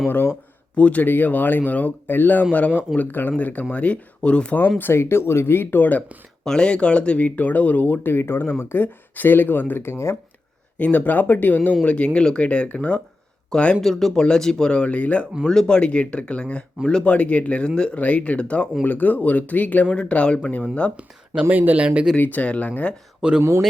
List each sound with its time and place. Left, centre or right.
0.8 s speech: left
1.0 s speech: left
4.8 s speech: left
6.4 s speech: centre
7.3 s speech: left
10.8 s speech: left
13.5 s speech: centre
18.8 s speech: left
21.5 s speech: right
22.2 s speech: left
23.4 s speech: right